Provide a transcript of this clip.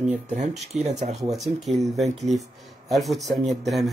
درهم. تشكيله تاع الخواتم، كاين الفان كليف 1900 درهم.